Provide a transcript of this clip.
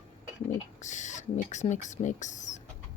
Mix, mix, mix, mix.